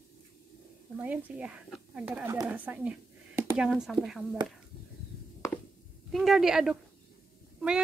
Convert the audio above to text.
Lumayan sih ya, agar ada rasanya. Jangan sampai hambar. Tinggal diaduk.